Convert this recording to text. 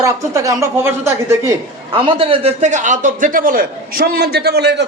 আফসোস থাকে, আমরা প্রবাসে থাকি, দেখি আমাদের দেশ থেকে আদব যেটা বলে, সম্মান যেটা বলে, এটা।